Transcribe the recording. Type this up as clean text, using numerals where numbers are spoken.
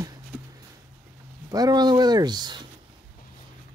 Bite around the withers.